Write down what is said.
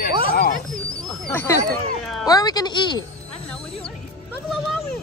Where are we going to eat? I don't know. What do you want to eat? Buffalo Wild Wings.